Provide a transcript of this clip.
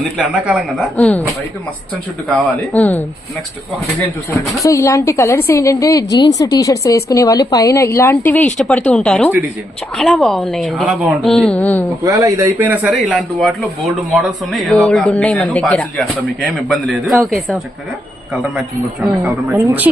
ఇట్లా ఎండాకాలం కదా, బయట must and should కావాలి. నెక్స్ట్ ఒక డిజైన్ చూసారు కదా. సో ఇలాంటి కలర్స్ ఏంటంటే jeans, T shirts వేసుకునే వాళ్ళు పైన ఇలాంటివే ఇష్టపడుతూ ఉంటారు. Next design. చాలా బాగున్నాయండి. చాలా బాగుంటుంది. ఒకవేళ ఇది అయిపోయినా సరే, ఇలాంటి వాటిలో బోల్డ్ మోడల్స్ ఉన్నాయి. ఏదో ఒక బోల్డ్ ఉన్నాయి మన దగ్గర. design parcel చేస్తాం, మీకు ఏం ఇబ్బంది లేదు. Okay sir. చక్కగా కలర్ మ్యాచింగ్ కూడా చూడండి, కలర్ మ్యాచింగ్. మంచి.